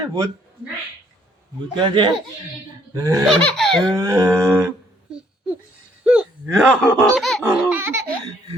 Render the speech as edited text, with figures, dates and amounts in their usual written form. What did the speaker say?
ભૂત, ભૂત ક્યાં છે?